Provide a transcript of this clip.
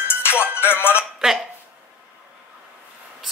Fuck them.